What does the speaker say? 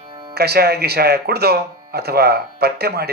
ಕಷಾಯ ಗಿಷಾಯ ಕುಡ್ದೋ ಅಥವಾ ಪಥ್ಯ ಮಾಡಿ.